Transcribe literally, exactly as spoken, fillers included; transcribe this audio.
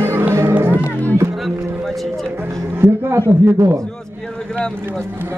Черкасов Егор. Все, с первой грамоты вас.